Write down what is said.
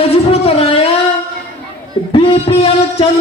Rajput Raya, BPL.